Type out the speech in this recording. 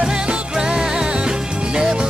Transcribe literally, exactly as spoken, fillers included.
In the ground. Never.